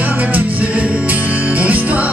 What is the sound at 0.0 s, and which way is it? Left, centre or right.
Music, right.